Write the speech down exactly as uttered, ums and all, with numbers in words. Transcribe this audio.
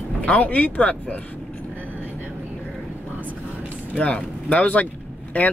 I don't eat breakfast. Uh, I know, you're a lost cause. Yeah, that was like